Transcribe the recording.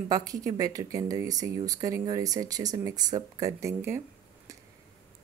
बाकी के बैटर के अंदर इसे यूज़ करेंगे और इसे अच्छे से मिक्सअप कर देंगे।